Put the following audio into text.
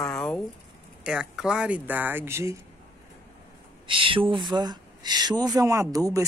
É a claridade, chuva. Chuva é um adubo.